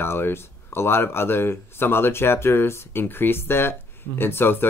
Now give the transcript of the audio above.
A lot of some other chapters increased that, and so